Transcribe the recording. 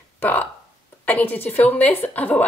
But I needed to film this, otherwise